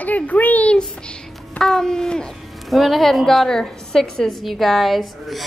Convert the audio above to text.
They're greens. We went ahead and got her sixes, you guys.